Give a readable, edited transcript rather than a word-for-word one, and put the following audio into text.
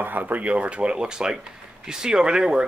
I'll bring you over to what it looks like. If you see over there where it